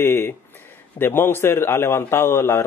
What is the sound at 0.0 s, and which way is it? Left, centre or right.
Speech, left.